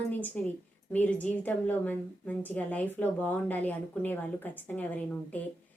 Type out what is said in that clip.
సంబంధించినవి మీరు జీవితంలో మంచిగా లైఫ్లో బాగుండాలి అనుకునే వాళ్ళు ఖచ్చితంగా ఎవరైనా ఉంటే.